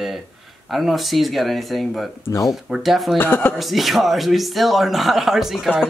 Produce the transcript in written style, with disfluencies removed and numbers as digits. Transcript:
I don't know if C's got anything, but nope. We're definitely not RC cars. We still are not RC cars.